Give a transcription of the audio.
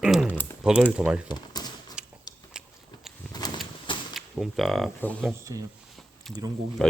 버섯이 더 맛있어. 소금 딱 쳐갖고. 버섯 진짜 이런 고기.